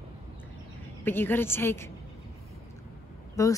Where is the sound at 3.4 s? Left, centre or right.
Centre.